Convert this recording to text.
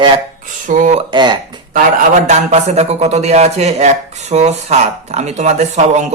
101। তার আবার ডান পাশে দেখো কত দেওয়া আছে, 107। আমি তোমাদের সব অঙ্ক।